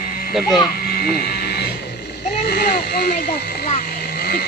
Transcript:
Gabi. Tingnan ko kung may gas.